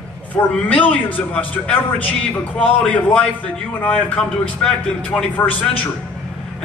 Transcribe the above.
For millions of us to ever achieve a quality of life that you and I have come to expect in the 21st century.